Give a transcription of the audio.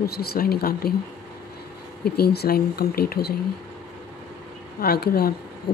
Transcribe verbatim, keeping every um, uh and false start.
दूसरी सिलाई निकाल रही हूँ। ये तीन सिलाई में कंप्लीट हो जाएगी। अगर आप।